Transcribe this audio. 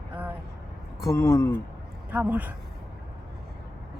아, 그러면 다 몰라.